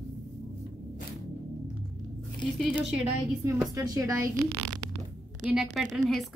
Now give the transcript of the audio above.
तीसरी जो शेड आएगी इसमें मस्टर्ड शेड आएगी। ये नेक पैटर्न है इसका।